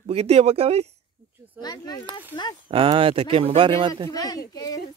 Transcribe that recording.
Poquitillo para acá, ¿ves? Más, más, más, más. Ah, te quema, va, remate.